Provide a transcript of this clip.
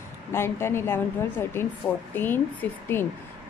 9, 10, 11, 12, 13, 14, 15।